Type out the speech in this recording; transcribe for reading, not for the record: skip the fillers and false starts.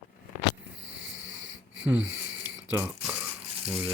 Так, вже.